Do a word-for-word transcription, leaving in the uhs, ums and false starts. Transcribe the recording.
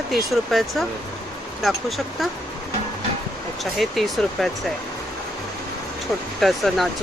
तीस रुपयाचं दाखवू शकता? अच्छा, हे तीस रुपयाचं आहे, छोटंसं नाजूक.